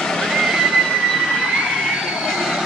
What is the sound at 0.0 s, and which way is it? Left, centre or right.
Slosh, centre.